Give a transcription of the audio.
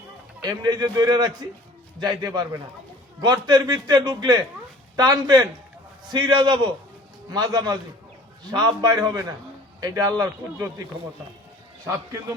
এমনি যে ধরে রাখছি, যাইতে পারবে না। গর্তের ভিতরে ঢুকলে টানবেন, ছিঁড়া যাব মাঝামাঝি, সাপ বাইর হবে না। এটা আল্লাহর কুদরতি ক্ষমতা। সাপ কিন্তু।